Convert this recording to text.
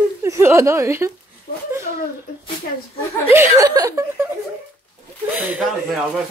I know. See, if that was me, I work.